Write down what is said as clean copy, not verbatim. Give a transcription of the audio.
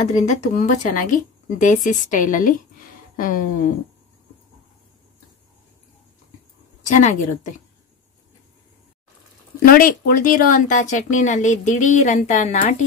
ಅದರಿಂದ ತುಂಬ ಚೆನ್ನಾಗಿ ದೇಸಿ ಸ್ಟೈಲಲ್ಲಿ ಚೆನ್ನಾಗಿರುತ್ತೆ. ನೋಡಿ, ಉಳಿದಿರೋ ಅಂಥ ಚಟ್ನಿನಲ್ಲಿ ದಿಢೀರಂತ ನಾಟಿ.